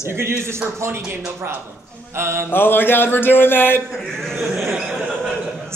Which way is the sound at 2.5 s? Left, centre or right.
Left.